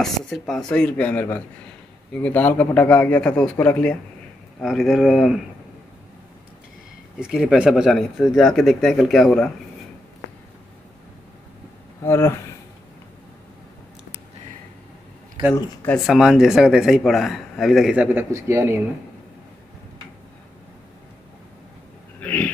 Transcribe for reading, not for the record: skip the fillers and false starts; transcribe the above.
सिर्फ 500 ही रुपया है मेरे पास, क्योंकि दाल का पटाखा आ गया था तो उसको रख लिया, और इधर इसके लिए पैसा बचा नहीं। तो जाके देखते हैं कल क्या हो रहा। और कल का सामान जैसा का तैसा ही पड़ा है, अभी तक हिसाब किताब कुछ किया नहीं हूँ मैं।